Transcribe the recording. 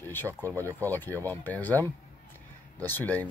És akkor vagyok valaki, ha van pénzem, de a szüleim.